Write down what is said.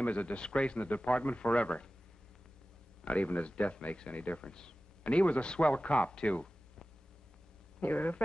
Is a disgrace in the department forever. Not even his death makes any difference. And he was a swell cop, too. You're a